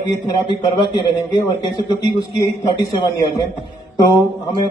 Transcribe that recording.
ये थेरापी करवा के रहेंगे और कैसे, क्योंकि उसकी एज 37 ईयर है, तो हमें।